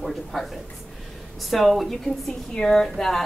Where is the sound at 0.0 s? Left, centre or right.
Centre.